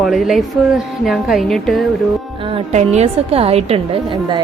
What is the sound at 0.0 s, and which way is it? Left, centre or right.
A woman's voice, centre.